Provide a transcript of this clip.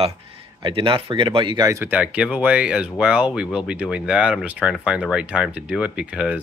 I did not forget about you guys with that giveaway as well. We will be doing that. I'm just trying to find the right time to do it because